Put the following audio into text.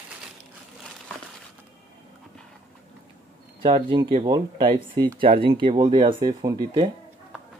Charging cable, type C charging cable দেওয়া আছে ফোনটিতে।